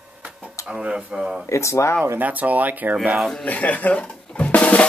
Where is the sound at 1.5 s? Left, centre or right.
Left.